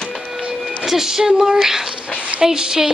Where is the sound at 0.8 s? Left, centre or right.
Centre.